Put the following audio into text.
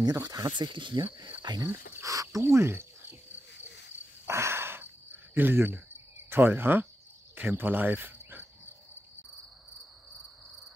Mir doch tatsächlich hier einen Stuhl. Ah, ihr Lieben, toll, ha? Camper Life.